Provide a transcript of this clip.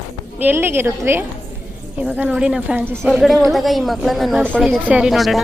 ಎಲ್ಲಿಗೆ ಋತ್ವಿ? ಇವಾಗ ನೋಡಿ, ನಾವು ಫ್ಯಾನ್ಸಿ ಹೊರಗಡೆ ಹೋದಾಗ ಈ ಮಕ್ಕಳನ್ನ ನೋಡ್ಕೊಳ್ಳೋದು ಸ್ಯಾರಿ ನೋಡೋಣ.